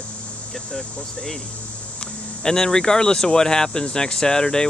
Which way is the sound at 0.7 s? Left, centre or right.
Centre.